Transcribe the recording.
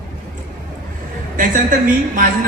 त्याच्यानंतर मी माझं.